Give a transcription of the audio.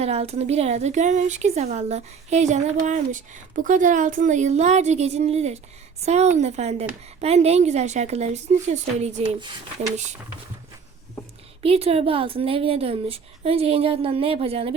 Altını bir arada görmemiş ki zavallı. Heyecanla bağırmış. Bu kadar altınla yıllarca geçinilir. Sağ olun efendim. Ben de en güzel şarkılarımı sizin için söyleyeceğim, demiş. Bir torba altınla evine dönmüş. Önce heyecandan ne yapacağını